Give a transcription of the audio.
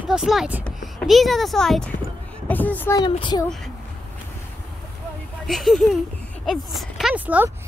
The slides. These are the slides. This is slide number 2. It's kind of slow.